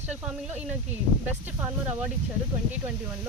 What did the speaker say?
ఫార్మింగ్లో ఈయనకి best farmer award ఇచ్చారు 2021లో.